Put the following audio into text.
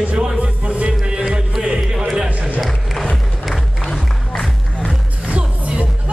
Чемпіон зі спортивної боротьби Ігор Лященко. Хлопці,